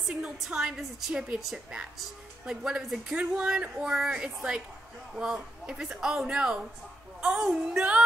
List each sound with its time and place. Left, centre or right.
0.1 s speech: centre